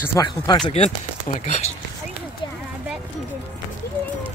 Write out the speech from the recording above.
It's Michael Myers again. Oh my gosh. Yeah, I bet he did.